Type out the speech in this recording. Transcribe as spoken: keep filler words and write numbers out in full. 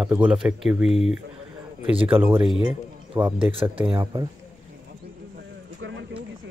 पे गोला फेंक की भी फिजिकल हो रही है, तो आप देख सकते हैं यहाँ पर।